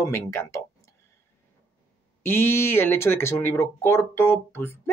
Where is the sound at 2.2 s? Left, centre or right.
Centre.